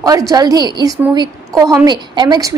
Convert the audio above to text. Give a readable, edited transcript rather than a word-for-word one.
और जल्द ही इस मूवी को हमें MX।